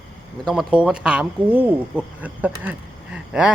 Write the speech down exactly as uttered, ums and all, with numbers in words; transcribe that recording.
ไม่ต้องมาโทรมาถามกู นะ